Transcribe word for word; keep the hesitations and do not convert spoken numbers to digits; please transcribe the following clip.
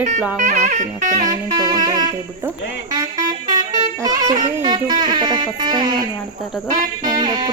Vlog ಮಾಡ್ತೀನಿ, okay, ನಾನು ಏನೇನು ತೊಗೊಂಡೆ ಅಂತ ಹೇಳ್ಬಿಟ್ಟು. ಆ್ಯಕ್ಚುಲಿ ಇದು ಈ ಥರ ಫಸ್ಟ್ ಟೈಮ್ ನಾನು ಮಾಡ್ತಾ ಇರೋದು. ಆ್ಯಂಡ್.